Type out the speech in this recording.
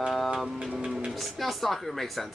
Now Stalker makes sense.